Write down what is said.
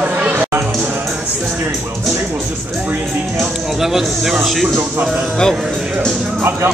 Steering wheel. The steering wheel's just a 3M decal. Oh, that wasn't. They weren't shooting. Put it over top of that. Oh. I've got.